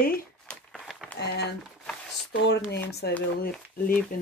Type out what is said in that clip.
And store names I will leave in.